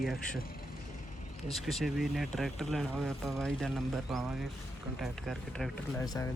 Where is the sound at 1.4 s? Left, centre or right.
Centre.